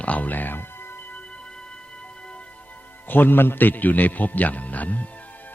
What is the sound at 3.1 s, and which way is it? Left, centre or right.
A man's voice, left.